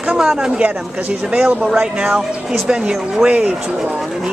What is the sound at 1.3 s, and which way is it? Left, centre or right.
Speech, centre.